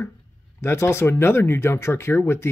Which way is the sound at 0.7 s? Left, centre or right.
Left.